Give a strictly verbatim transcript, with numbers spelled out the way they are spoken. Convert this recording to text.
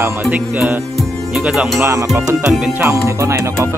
Mà thích uh, những cái dòng loa mà có phân tần bên trong thì con này nó có phân.